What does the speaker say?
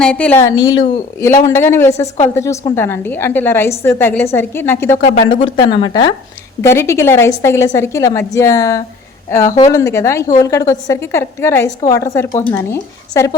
అయితే ఇలా నీళ్ళు ఇలా ఉండగానే వేసేసి కొలత చూసుకుంటానండి. అంటే ఇలా రైస్ తగిలేసరికి నాకు ఇది ఒక బండ గుర్తు అన్నమాట. గరిటికి ఇలా రైస్ తగిలేసరికి ఇలా మధ్య హోల్ ఉంది కదా, ఈ హోల్ కాడికి వచ్చేసరికి కరెక్ట్గా రైస్కి వాటర్ సరిపోతుందని.